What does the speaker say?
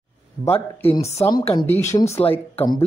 But in some conditions like complete